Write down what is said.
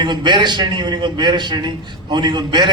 ಬೇರೆ ಶ್ರೇಣಿ, ಇವನಿಗೊಂದು ಬೇರೆ ಶ್ರೇಣಿ, ಅವನಿಗೊಂದು ಬೇರೆ.